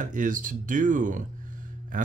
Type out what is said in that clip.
Is to do.